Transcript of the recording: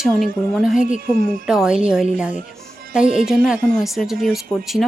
অনেকগুলো, মনে হয় কি খুব মুখটা অয়েলি অয়েলি লাগে, তাই এই জন্য এখন ময়েশ্চারাইজার ইউজ করছি না।